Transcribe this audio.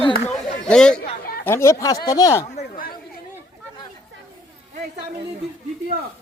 এই এ ফার্স্ট না?